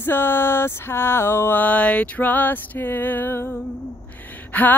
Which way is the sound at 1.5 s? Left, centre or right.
Left.